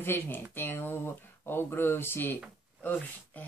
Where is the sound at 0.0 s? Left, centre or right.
Left.